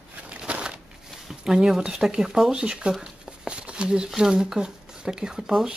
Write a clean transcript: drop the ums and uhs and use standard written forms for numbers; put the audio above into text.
Они вот в таких полосочках, здесь пленка, в таких вот полосочках.